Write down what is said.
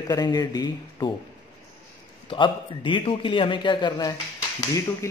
करेंगे D2। तो अब D2 के लिए हमें क्या करना है, D2 के